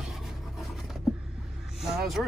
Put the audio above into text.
No, that was